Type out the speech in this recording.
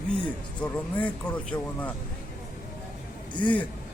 Дві сторони, коротше, вона. І